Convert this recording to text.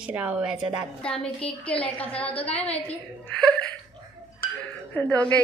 श्राव्याचा दात. आता आम्ही केक केलाय, कसा जातो काय माहिती. दोघे.